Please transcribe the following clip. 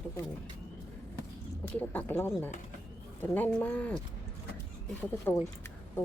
ทุกคน เมื่อกี้เราตักไปรอบนึงแล้ว จะแน่นมาก นี่เขาจะโตย